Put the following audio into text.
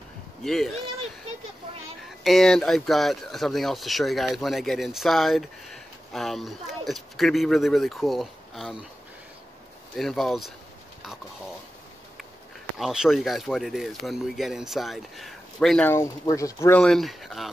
Yeah. And I've got something else to show you guys when I get inside. It's going to be really, really cool. It involves alcohol. I'll show you guys what it is when we get inside. Right now, we're just grilling.